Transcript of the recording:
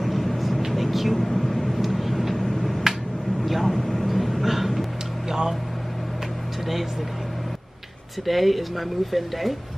They cute. Y'all, today is the day. Today is my move-in day.